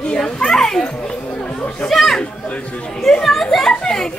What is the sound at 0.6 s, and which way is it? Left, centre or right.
Children playing, centre.